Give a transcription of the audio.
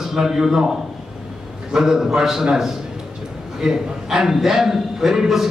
You know whether the person has, okay, and then very